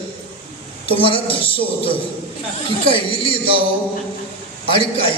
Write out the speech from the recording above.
तुम्हाला धस्स होतं की काही लिहिता हो आणि काही.